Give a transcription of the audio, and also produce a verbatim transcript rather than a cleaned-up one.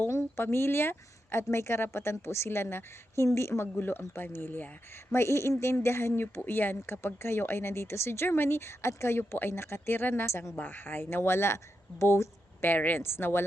Pamilya at may karapatan po sila na hindi magulo ang pamilya. Maiintindihan niyo po yan kapag kayo ay nandito sa Germany at kayo po ay nakatira na sa isang bahay na wala both parents, na wala.